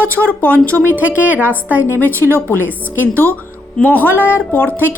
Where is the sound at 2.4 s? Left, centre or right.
Left.